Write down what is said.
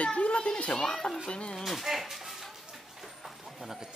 Jilat ini saya makan apa ini. Anak kecil.